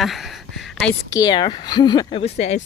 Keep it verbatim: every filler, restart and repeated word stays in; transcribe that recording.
I scare. I would say I.